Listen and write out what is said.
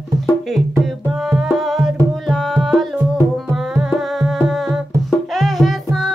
एक बार बुला लो माँ। एहसान।